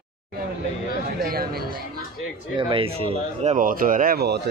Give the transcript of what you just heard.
ये भाई से अरे बहुत है, अरे बहुत।